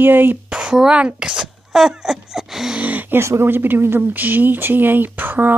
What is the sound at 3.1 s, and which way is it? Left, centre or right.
Speech, right.